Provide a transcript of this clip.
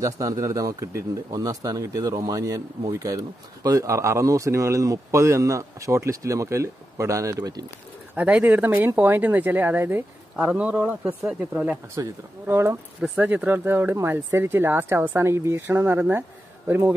അഞ്ചാം സ്ഥാനത്തിനടുത്ത് നമുക്ക് കിട്ടിയിട്ടുണ്ട്. ഒന്നാം സ്ഥാനം കിട്ടിയത് റൊമാനിയൻ മൂവിക്കായിരുന്നു. 600 സിനിമകളിൽ 30 എന്ന ഷോർട്ട് ലിസ്റ്റിൽ നമുക്കതിൽ പെടാനായിട്ട് പറ്റിയിട്ടുണ്ട്. അതായത് ഇവിടുത്തെ മെയിൻ പോയിന്റ് എന്ന് വെച്ചാൽ, അതായത് 600ഓളം ഹ്രസ്വ ചിത്രം അല്ലേ, 600ഓളം ഹ്രസ്വ ചിത്രത്തോട് മത്സരിച്ച് ലാസ്റ്റ് അവസാനം ഈ വീക്ഷണം എന്ന് പറയുന്ന ഒരു മൂവി.